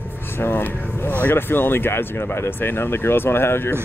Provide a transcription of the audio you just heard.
So I got a feeling only guys are going to buy this. Hey, none of the girls want to have your